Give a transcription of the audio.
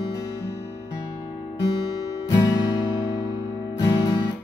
(no speech)